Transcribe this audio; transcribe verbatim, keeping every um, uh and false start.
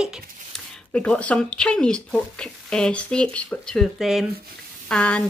We got some Chinese pork uh, steaks, got two of them, and